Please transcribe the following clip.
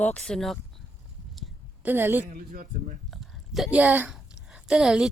Vokser nok. Den er lidt. Hænger lige så godt til med. Ja, den er lidt.